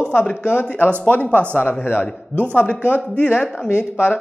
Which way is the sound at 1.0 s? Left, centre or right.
Left.